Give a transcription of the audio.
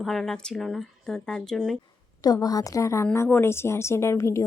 ভালো লাগছিল না, তো তার জন্যই তো ভাতটা রান্না করেছি আর সেটার ভিডিও।